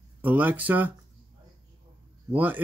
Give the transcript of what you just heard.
Alexa, what